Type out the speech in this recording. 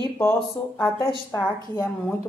E posso atestar que é muito